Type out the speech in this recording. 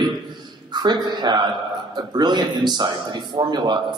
Crick had a brilliant insight that he